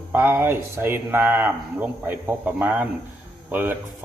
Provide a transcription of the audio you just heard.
ไปใส่น้ำลงไปพอประมาณ เปิด